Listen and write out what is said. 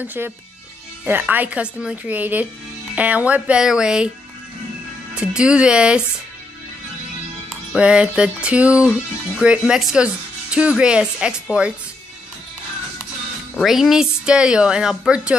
Chip that I customly created. And what better way to do this with the two great Mexico's two greatest exports, Rey Mysterio and Alberto.